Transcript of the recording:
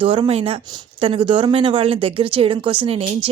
తనకు దూరమైన వాళ్ళని దగ్గర చేయడం కోసం నేను ఏం